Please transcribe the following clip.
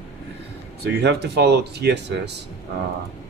So you have to follow the TSS.